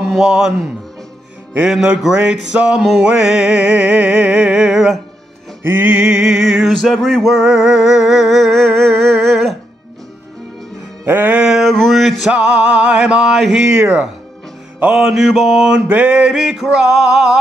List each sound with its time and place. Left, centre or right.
0.0 s speech: centre
1.7 s male singing: centre
5.6 s music: right
5.9 s male singing: centre
11.1 s music: right
11.4 s mantra: centre
11.7 s male singing: centre
15.0 s male singing: centre